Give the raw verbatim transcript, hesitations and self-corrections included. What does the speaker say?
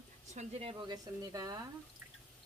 손질해 보겠습니다.